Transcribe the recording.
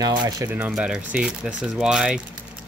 No, I should have known better. See, this is why.